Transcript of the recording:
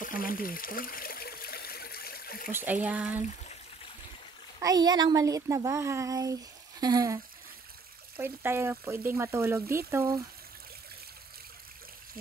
Naman dito. Tapos ayan. Ayan ang maliit na bahay. Pwedeng matulog dito.